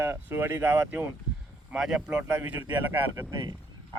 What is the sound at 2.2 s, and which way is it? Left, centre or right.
Speech, right.